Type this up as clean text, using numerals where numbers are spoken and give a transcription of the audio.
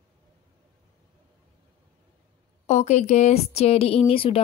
Oke guys, jadi ini sudah